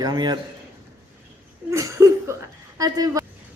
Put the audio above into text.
আমি আর আর তুমি।